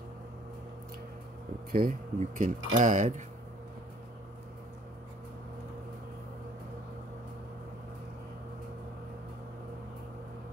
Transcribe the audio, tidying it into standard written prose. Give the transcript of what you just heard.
Okay, you can add.